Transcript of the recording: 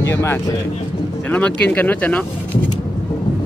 เยอะมากเลย เดี๋ยวเรามากินกันเนาะจ๊ะเนาะ